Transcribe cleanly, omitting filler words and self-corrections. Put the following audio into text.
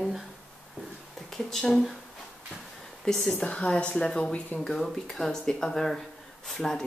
The kitchen. This is the highest level we can go because the other flat